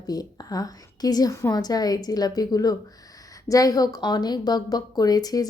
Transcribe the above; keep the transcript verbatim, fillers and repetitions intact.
আহ, কী যে মজা এই জিলাপিগুলো। যাই হোক, অনেক বক বক করেছি।